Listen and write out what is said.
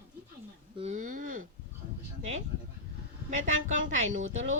อืม ขอ location เอ๊ะ ก่อนได้ปะ แม่ตั้งกล้องถ่ายหนูตัวลูก